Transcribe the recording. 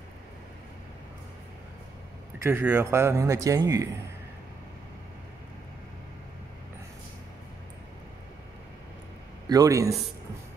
这是怀俄明的监狱。Rollins。